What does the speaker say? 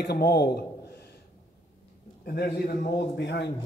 A mold. And there's even molds behind.